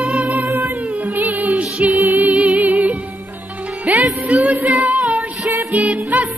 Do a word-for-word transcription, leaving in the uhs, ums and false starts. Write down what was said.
می‌شی، به سوز عاشقی.